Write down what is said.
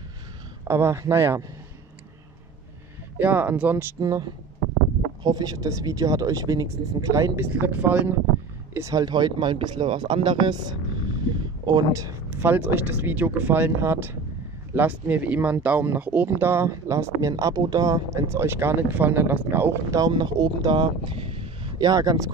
Aber naja. Ja, ansonsten hoffe ich, das Video hat euch wenigstens ein klein bisschen gefallen. Ist halt heute mal ein bisschen was anderes. Und falls euch das Video gefallen hat, lasst mir wie immer einen Daumen nach oben da, lasst mir ein Abo da. Wenn es euch gar nicht gefallen hat, lasst mir auch einen Daumen nach oben da. Ja, ganz